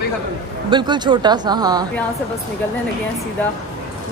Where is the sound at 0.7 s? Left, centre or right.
Centre.